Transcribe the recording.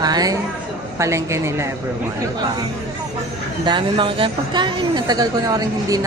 Ay, palengke nila everyone, diba? Ang dami mga ganyan pagkain. Ang tagal ko na rin hindi.